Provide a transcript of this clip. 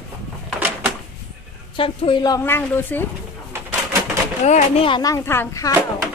ช่างทุยลองนั่งดูสิ เออเนี่ยนั่งทานข้าว